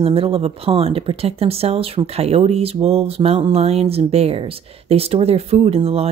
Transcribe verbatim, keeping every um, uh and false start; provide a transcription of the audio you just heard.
In the middle of a pond to protect themselves from coyotes, wolves, mountain lions, and bears. They store their food in the lodge.